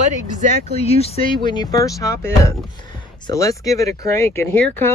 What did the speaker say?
What exactly you see when you first hop in. So let's give it a crank, and here comes.